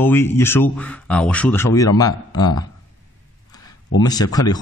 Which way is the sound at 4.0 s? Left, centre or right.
Centre.